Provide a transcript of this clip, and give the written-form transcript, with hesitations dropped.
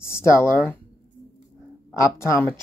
Stellar, Optometry.